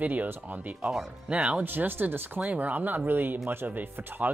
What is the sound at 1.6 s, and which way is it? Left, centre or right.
Speech, right.